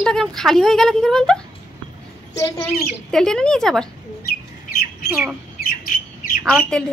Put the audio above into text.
কিরকম খালি হয়ে গেল কি করে বলতো? তেল টেনে নিয়েছে আবার। ও আবার তেল।